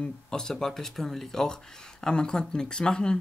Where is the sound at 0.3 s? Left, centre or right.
Centre.